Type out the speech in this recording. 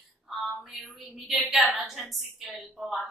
మీరు ఇమీడియట్గా ఎమర్జెన్సీకి వెళ్ళిపోవాలి.